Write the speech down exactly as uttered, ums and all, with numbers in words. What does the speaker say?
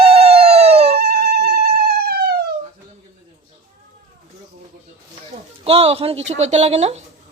ক, এখন কিছু কইতে লাগে না।